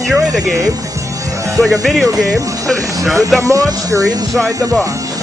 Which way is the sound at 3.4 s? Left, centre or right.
Right.